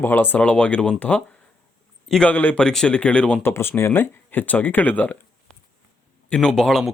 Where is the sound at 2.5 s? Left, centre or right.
Centre.